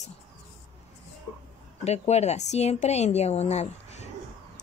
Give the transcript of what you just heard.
Recuerda, siempre en diagonal.